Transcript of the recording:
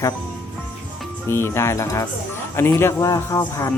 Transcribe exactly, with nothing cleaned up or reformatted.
ครับ นี่ได้แล้วครับ อันนี้เรียกว่าข้าวพัน